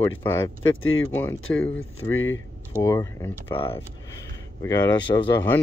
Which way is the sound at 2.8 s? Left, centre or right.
Centre.